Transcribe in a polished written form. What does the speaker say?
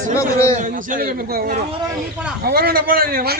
Sivaguru.